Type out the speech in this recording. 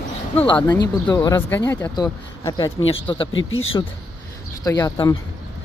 Ну ладно, не буду разгонять, а то опять мне что-то припишут, что я там.